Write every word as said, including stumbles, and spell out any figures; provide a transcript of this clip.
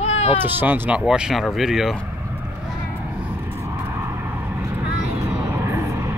I hope the sun's not washing out our video.